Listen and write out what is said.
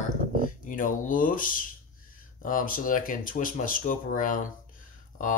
You know, loose, so that I can twist my scope around.